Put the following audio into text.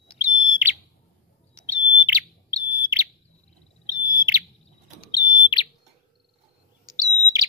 (no speech)